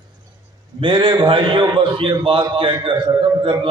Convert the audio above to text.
मेरे भाइयों, बस ये बात कहकर ख़त्म करना।